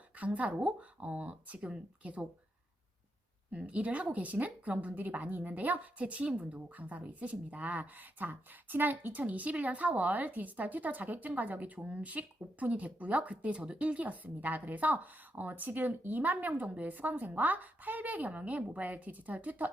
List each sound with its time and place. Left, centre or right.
0.2 s speech: right
3.5 s a woman's voice: right